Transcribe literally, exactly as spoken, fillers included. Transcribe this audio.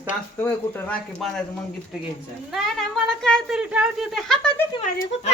असतं होय कुठं राखी बांधायचं मग गिफ्ट घ्यायचं? नाही नाही, मला काय तरी डाऊट येतोय. हातात दे की माझे.